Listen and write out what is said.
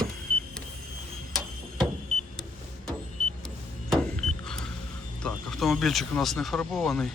Так, автомобільчик у нас не фарбований.